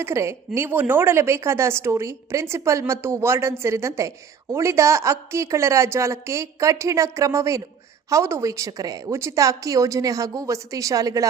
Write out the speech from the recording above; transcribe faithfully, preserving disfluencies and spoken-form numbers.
ವೀಕ್ಷಕರೇ, ನೀವು ನೋಡಲೇಬೇಕಾದ story. Principal ಮತ್ತು ವಾರ್ಡನ್ ಸೇರಿದಂತೆ ಉಳಿದ ಅಕ್ಕಿ ಕಳ್ಳರ ಜಾಲಕ್ಕೆ ಕಠಿಣ ಕ್ರಮವೇನು? ಹೌದು ವೀಕ್ಷಕರೇ, ಉಚಿತ ಅಕ್ಕಿ ಯೋಜನೆ ಹಾಗೂ ವಸತಿ ಶಾಲೆಗಳ.